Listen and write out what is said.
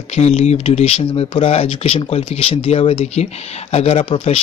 रखे हैं, leave duration, पूरा एजुकेशन क्वालिफिकेशन दिया हुआ है। देखिए अगर आप प्रोफेशनल।